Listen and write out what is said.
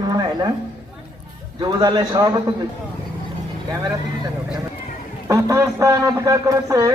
মনে হয় না, যুবদলের সভাপতি। ক্যামেরা দিকে তাকাও, ক্যামেরা। দ্বিতীয় স্থান অধিকার করেছে।